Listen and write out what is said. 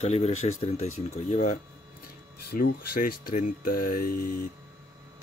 Calibre 6.35. Lleva Slug 6.33.